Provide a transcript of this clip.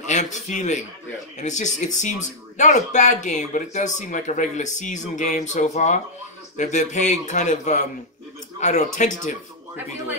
Amped feeling. Yeah. And it's just, it seems not a bad game, but it does seem like a regular season game so far. They're playing kind of, I don't know, tentative. I feel like.